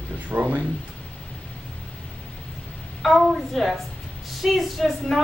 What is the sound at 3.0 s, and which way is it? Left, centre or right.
A woman's voice, centre.